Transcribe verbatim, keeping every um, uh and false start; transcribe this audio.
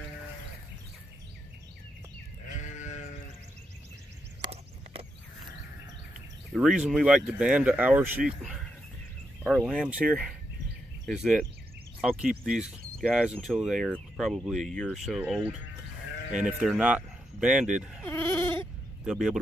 The reason we like to band our sheep, our lambs here, is that I'll keep these guys until they are probably a year or so old, and if they're not banded, they'll be able to